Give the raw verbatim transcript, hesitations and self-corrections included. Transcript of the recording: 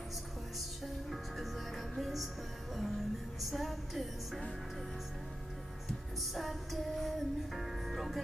These questions, feels like I missed my alarm and slept in, and slept in. Broken.